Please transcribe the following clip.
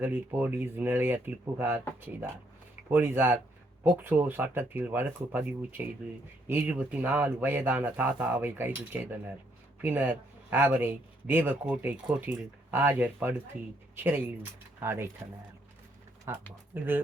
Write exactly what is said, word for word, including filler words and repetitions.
மகளிர் போலீஸ் நிலையத்தில் புகார் செய்தார். போலீசார் போக்சோ சட்டத்தில் வழக்கு பதிவு செய்து எழுபத்தி நாலு வயதான தாத்தாவை கைது செய்தனர். பின்னர் அவரை தேவக்கோட்டை கோர்ட்டில் ஆஜர்படுத்தி சிறையில் அடைத்தனர். ஆமாம், இது.